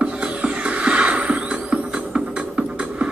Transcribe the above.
(no speech)